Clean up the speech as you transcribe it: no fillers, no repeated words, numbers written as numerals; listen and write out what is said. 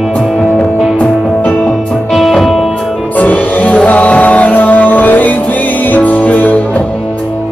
To your heart always be true.